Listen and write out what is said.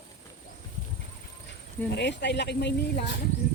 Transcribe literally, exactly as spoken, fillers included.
Parehas tayo laking Maynila.